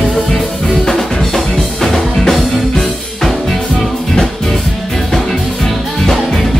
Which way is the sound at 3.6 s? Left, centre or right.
Centre.